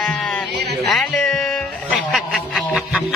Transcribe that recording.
Halo.